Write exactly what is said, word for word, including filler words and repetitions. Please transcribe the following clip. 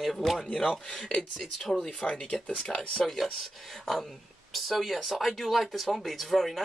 Have one, you know, it's it's totally fine to get this guy. So yes, um, so yeah, so I do like this Bumblebee. It's very nice.